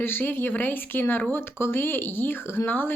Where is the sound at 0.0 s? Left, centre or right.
Left.